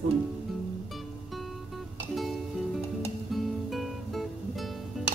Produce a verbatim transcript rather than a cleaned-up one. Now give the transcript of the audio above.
Spoon.